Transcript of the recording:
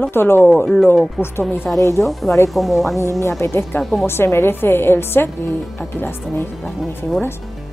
Esto lo customizaré yo, lo haré como a mí me apetezca, como se merece el set. Y aquí las tenéis, las minifiguras.